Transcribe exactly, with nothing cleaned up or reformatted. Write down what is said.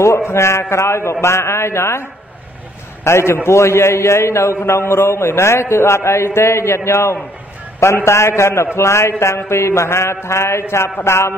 ពួកផ្ងាក្រោយបបាហើយណា។ ហើយចំពោះយាយយាយនៅក្នុងរោងឯនេះ គឺអត់អីទេញាតិញោម ប៉ុន្តែគ្រាន់តែប្លែកតាំងពីមហាថែចាប់ផ្ដើម។